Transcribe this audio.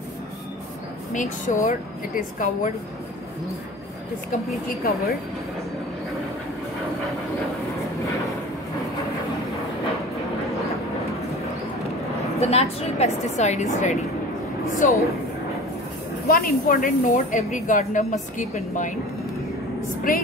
Make sure it is covered. It is completely covered. The natural pesticide is ready. So, one important note every gardener must keep in mind. Spray